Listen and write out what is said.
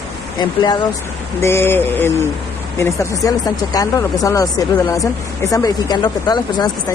Empleados del Bienestar Social están checando lo que son los siervos de la Nación, están verificando que todas las personas que están